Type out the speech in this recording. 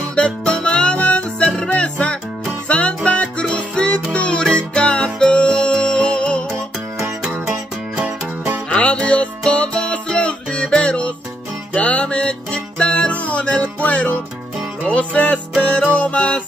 Donde tomaban cerveza, Santa Cruz y Turicato. Adiós todos los viveros, ya me quitaron el cuero, los espero más.